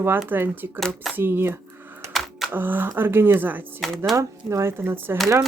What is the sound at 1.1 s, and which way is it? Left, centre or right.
Speech, right.